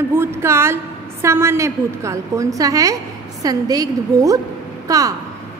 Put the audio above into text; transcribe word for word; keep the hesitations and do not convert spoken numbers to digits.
भूतकाल, सामान्य भूतकाल। कौन सा है? संदिग्ध भूतकाल।